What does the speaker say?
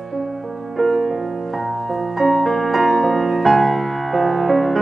(no speech)